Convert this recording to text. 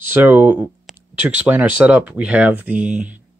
So to explain our setup, we have the